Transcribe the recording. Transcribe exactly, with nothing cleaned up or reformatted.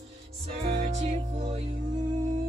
Searching for you.